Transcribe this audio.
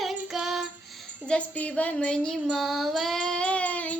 Заспівай мені, маленька.